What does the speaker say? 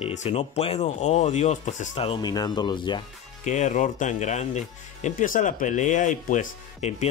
Y dice, no puedo, oh Dios, pues está dominándolos ya. Qué error tan grande. Empieza la pelea y pues empieza.